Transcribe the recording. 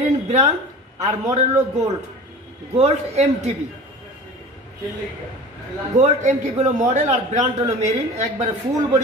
Brand আর model হলো gold, gold MTB, gold MTB হলো model আর brand হলো মেরিন। একবারে ফুল বডি।